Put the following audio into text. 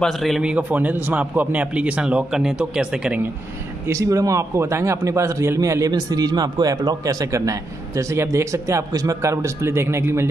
पास Realme का phone है तो उसमें आपको अपने एप्लीकेशन लॉक करने हैं तो कैसे करेंगे, इसी वीडियो में आपको बताएंगे अपने पास Realme 11 series में आपको ऐप लॉक कैसे करना है। जैसे कि आप देख सकते हैं आपको इसमें कर्व डिस्प्ले देखने के लिए मिल।